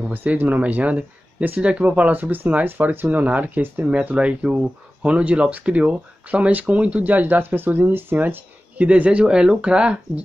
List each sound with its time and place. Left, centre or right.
0.1 s speech: right
8.7 s speech: right